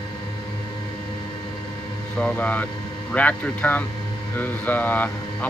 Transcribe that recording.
So the reactor temp is up.